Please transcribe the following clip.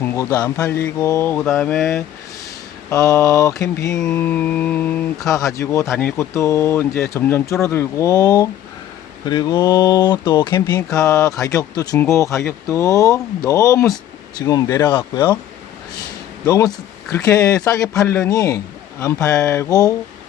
중고도 안 팔리고, 그 다음에 캠핑카 가지고 다닐 곳도 이제 점점 줄어들고, 그리고 또 캠핑카 가격도, 중고 가격도 너무 지금 내려갔고요. 너무 그렇게 싸게 팔려니 안 팔고.